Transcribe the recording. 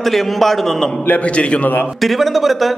എമ്പാടു നിന്നും ലഭിച്ചിരിക്കുന്നത്. തിരുവനന്തപുരത്ത്